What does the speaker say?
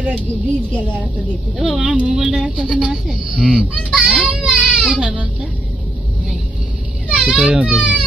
Bridge গেল আর একটা দেখতে। ও আমার মোবাইলটা একটা ওখানে আছে। হুম। কোথায় বলতে? কোথায় যেন দেখলাম।